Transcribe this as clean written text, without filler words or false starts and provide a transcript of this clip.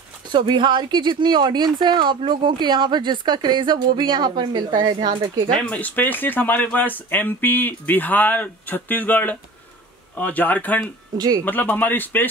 सो बिहार की जितनी ऑडियंस है आप लोगों के यहाँ पर जिसका क्रेज है वो भी यहाँ पर मिलता है, ध्यान रखिएगा। मैम स्पेशली हमारे पास MP, Bihar, Chhattisgarh, Jharkhand जी, मतलब हमारी।